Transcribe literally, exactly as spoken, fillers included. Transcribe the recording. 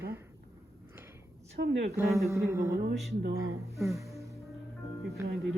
처음 내가 그라인더 그린 거보다 훨씬 더 응. 이 그라인더.